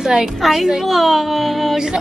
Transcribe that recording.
Like, hi vlog.